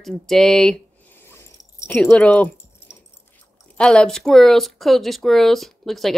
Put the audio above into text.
Today. Cute little, I love squirrels, cozy squirrels. Looks like